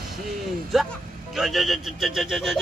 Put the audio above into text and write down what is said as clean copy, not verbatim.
시작!